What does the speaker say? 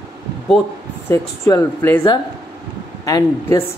Both sexual pleasure and